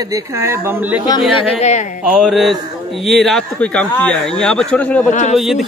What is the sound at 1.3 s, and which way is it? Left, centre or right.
Speech, left.